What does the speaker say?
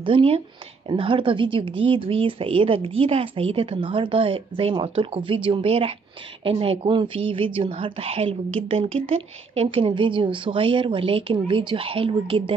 الدنيا. النهارده فيديو جديد وسيدة جديدة. سيدة النهارده زي ما قلت لكم في فيديو امبارح ان هيكون في فيديو النهارده حلو جدا جدا. يمكن الفيديو صغير ولكن فيديو حلو جدا.